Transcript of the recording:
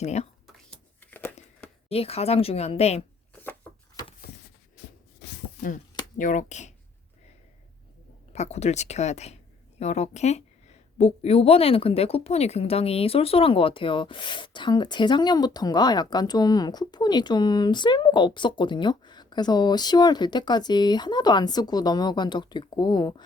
네요. 이게 가장 중요한데, 요렇게 바코드를 지켜야 돼. 요렇게. 요번에는 근데 쿠폰이 굉장히 쏠쏠한 것 같아요. 재작년부터인가 약간 좀 쿠폰이 좀 쓸모가 없었거든요. 그래서 10월 될 때까지 하나도 안 쓰고 넘어간 적도 있고.